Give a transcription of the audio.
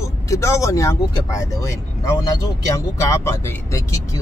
Kidogo nianguke, by the way. Na unajua ukianguka hapa they kick you.